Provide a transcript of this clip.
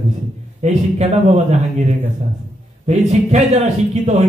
দিছে। এই শিক্ষাটা বাবা জাহাঙ্গীরের কাছে আছে। তো এই শিক্ষায় যারা শিক্ষিত।